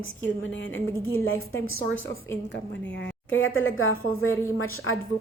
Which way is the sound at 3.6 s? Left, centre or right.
Left.